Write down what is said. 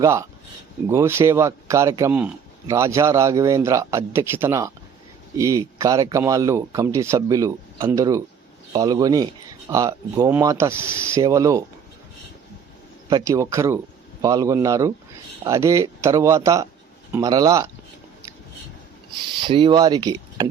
గోసేవ కార్యక్రమం రాజా రాఘవేంద్ర అధ్యక్షతన ఈ కార్యక్రమాల్లో కమిటీ సభ్యులు అందరూ పాల్గొని ఆ గోమాత సేవలో ప్రతి ఒక్కరూ పాల్గొన్నారు. అదే తరువాత మరలా శ్రీవారికి.